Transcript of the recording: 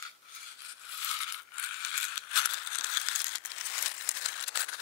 (no speech)